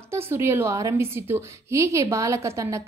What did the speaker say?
ಸುರಿಯಲು ಆರಂಭಿಸಿತು. ಹೀಗೆ ಬಾಲಕ ತನ್ನ